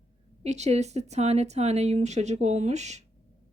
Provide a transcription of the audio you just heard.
İçerisi tane tane yumuşacık olmuş.